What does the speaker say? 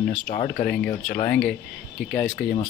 Start करेंगे और चलाएंगे कि क्या इसका ये मसला।